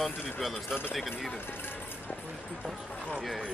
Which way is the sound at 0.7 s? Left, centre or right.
Centre.